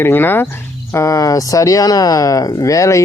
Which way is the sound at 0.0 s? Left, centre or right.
Left.